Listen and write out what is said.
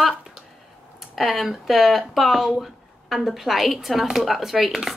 Up the bowl and the plate, and I thought that was very